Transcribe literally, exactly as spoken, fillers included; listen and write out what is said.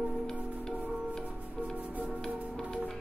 (no speech)